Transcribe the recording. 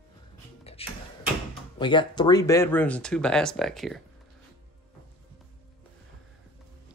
We got 3 bedrooms and 2 baths back here.